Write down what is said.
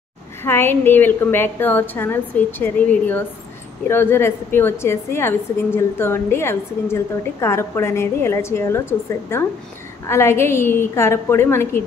Hi అండి, welcome back to our channel sweet cherry videos. ఈరోజు recipe వచ్చేసి అవిసె గింజలతో అండి. అవిసె గింజలతోటి కారప్పొడి అనేది ఎలా చేయాలో చూసేద్దాం. అలాగే ఈ కారప్పొడి మనకి